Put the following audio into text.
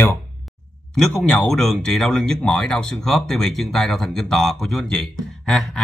Nước cốt nhàu ủ đường trị đau lưng nhức mỏi, đau xương khớp, tê bì chân tay, đau thần kinh tọa cô chú anh chị ha.